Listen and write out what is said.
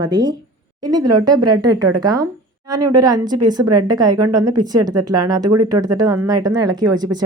മതി. ഇനി ഇതിലോട്ട് ബ്രെഡ് ഇട്ട് കൊടുക്കാം. ഞാനിവിടെ ഒരു 5 പീസ് ബ്രെഡ് കൈകൊണ്ടൊന്ന് പിച്ചെടുത്തിട്ടുള്ളതാണ്. അതുകൂടി ഇട്ട് കൊടുത്തിട്ട് നന്നായിട്ടൊന്ന് ഇളക്കി യോജിപ്പിച്ച്.